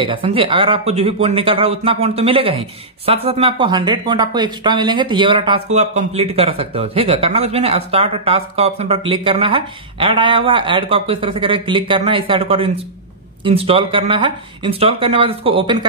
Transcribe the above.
समझे। अगर आपको जो भी पॉइंट निकल रहा है उतना पॉइंट तो मिलेगा ही, साथ साथ में आपको 100 पॉइंट आपको एक्स्ट्रा मिलेंगे। तो ये वाला टास्क को आप कंप्लीट कर सकते हो, ठीक है। करना कुछ भी नहीं, स्टार्ट टास्क का ऑप्शन पर क्लिक करना है। ऐड आया हुआ है, ऐड को आपको इस तरह से करके क्लिक करना है, इस ऐड को इंस्टॉल करना है। इंस्टॉल करने के बाद इसको ओपन।